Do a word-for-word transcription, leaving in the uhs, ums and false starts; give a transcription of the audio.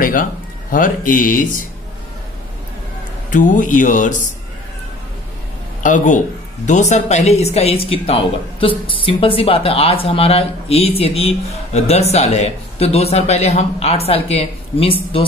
पड़ेगा, her age two years ago, दो साल पहले इसका एज कितना होगा। तो सिंपल सी बात है, आज हमारा एज यदि दस साल है तो दो साल पहले हम आठ साल के हैं, मीन्स दो।